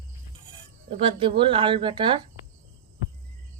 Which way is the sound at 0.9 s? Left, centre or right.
Right.